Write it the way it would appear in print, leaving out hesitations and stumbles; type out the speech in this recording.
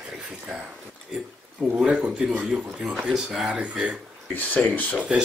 Sacrificato. Eppure io continuo a pensare che il senso.